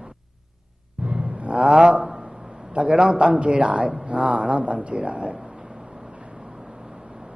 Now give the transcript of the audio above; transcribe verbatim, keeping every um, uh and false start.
好，大家拢同齐来啊，拢同齐来。